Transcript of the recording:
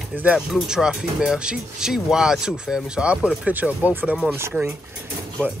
Is that blue tri female. She wide too, family. So I'll put a picture of both of them on the screen. But